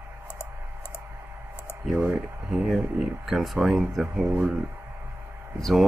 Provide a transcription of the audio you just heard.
Here you can find the whole zone.